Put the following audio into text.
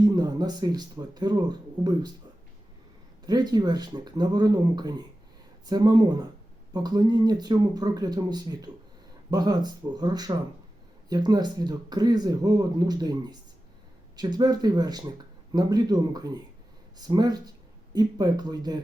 Війна, насильство, терор, убивства. Третій вершник на вороному коні – це мамона, поклоніння цьому проклятому світу, багатству, грошам, як наслідок кризи, голод, нужденність. Четвертий вершник на блідому коні – смерть і пекло йде.